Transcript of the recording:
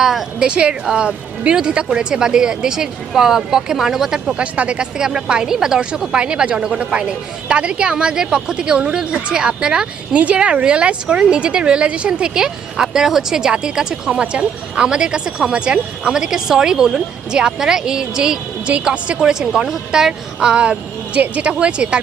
দেশের বিরোধিতা করেছে বা দেশের পক্ষে মানবতার প্রকাশ তাদের কাছ থেকে আমরা পাইনি বা দর্শকও পাইনি বা জনগণও পাইনি। তাদেরকে আমাদের পক্ষ থেকে অনুরোধ হচ্ছে, আপনারা নিজেরা রিয়েলাইজ করুন, নিজেদের রিয়েলাইজেশন থেকে আপনারা হচ্ছে জাতির কাছে ক্ষমা চান, আমাদের কাছে ক্ষমা চান, আমাদেরকে সরি বলুন যে আপনারা এই যেই কাজটা করেছেন, গণহত্যার যেটা হয়েছে তার।